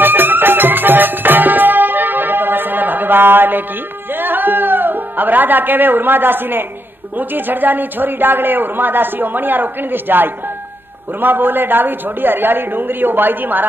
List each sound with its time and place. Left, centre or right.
0.0 s music: right
7.2 s a woman's voice: right